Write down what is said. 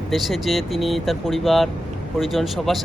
দেশে যেয়ে তিনি তার পরিবার পরিজন সবার।